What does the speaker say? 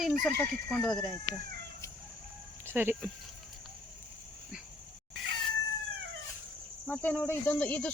ಇನ್ನು ಸ್ವಲ್ಪ ಕಿತ್ಕೊಂಡು ಹೋದ್ರೆ ಆಯ್ತು. ಸರಿ. ಮತ್ತೆ ನೋಡು, ಇದೊಂದು ಇದು.